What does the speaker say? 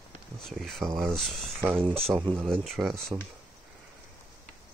This wee fella's found something that interests him.